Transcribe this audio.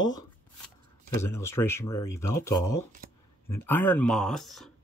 There's an illustration rare Yveltal. And an Iron Moth.